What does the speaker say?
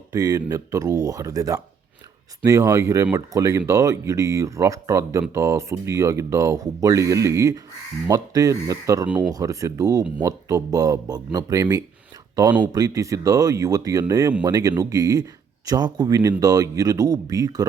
ಮತ್ತೆ ನೆತ್ತರು ಹರಿದಿದ. ಸ್ನೇಹ ಹಿರೇಮಠ್ ಕೊಲೆಯಿಂದ ಇಡೀ ರಾಷ್ಟ್ರಾದ್ಯಂತ ಸುದ್ದಿಯಾಗಿದ್ದ ಹುಬ್ಬಳ್ಳಿಯಲ್ಲಿ ಮತ್ತೆ ನೆತ್ತರನ್ನು ಹರಿಸಿದ್ದು ಮತ್ತೊಬ್ಬ ಭಗ್ನಪ್ರೇಮಿ. ತಾನು ಪ್ರೀತಿಸಿದ್ದ ಯುವತಿಯನ್ನೇ ಮನೆಗೆ ನುಗ್ಗಿ ಚಾಕುವಿನಿಂದ ಇರಿದು ಭೀಕರ.